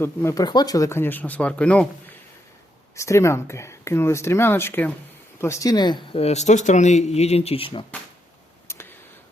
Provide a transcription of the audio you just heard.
Тут ми прихвачили, конечно, сваркою, но стремянки. Кинули стремяночки. Пластини з той сторони ідентично.